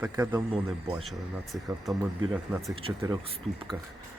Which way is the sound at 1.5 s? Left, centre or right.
Centre.